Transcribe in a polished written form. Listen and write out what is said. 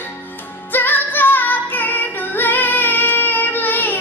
Till time came to leave.